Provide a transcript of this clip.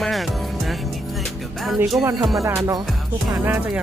ากๆนะ วันนี้ก็วันธรรมดาเนาะลูกค้าน่าจะยัง